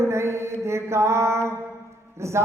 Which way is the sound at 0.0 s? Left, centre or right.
Right.